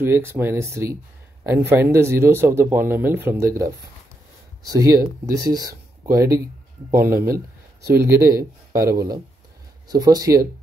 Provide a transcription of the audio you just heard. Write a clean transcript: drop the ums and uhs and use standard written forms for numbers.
2x minus 3 and find the zeros of the polynomial from the graph. So here this is quadratic polynomial, so we'll get a parabola. So first here